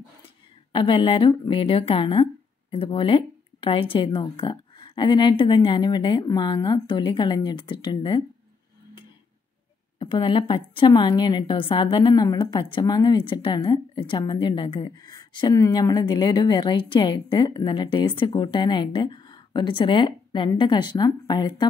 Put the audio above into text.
അപ്പോൾ എല്ലാവരും വീഡിയോ കാണുക, ഇതുപോലെ ട്രൈ ചെയ്ത് നോക്കുക. അതിനായിട്ട് ഇതാ ഞാനിവിടെ മാങ്ങ തൊലി കളഞ്ഞെടുത്തിട്ടുണ്ട്. അപ്പോൾ നല്ല പച്ച മാങ്ങയാണ് കേട്ടോ. സാധാരണ നമ്മൾ പച്ചമാങ്ങ വെച്ചിട്ടാണ് ചമ്മന്തി ഉണ്ടാക്കുക. പക്ഷെ നമ്മളിതിലൊരു വെറൈറ്റി ആയിട്ട് നല്ല ടേസ്റ്റ് കൂട്ടാനായിട്ട് ഒരു ചെറിയ 2 കഷ്ണം പഴുത്ത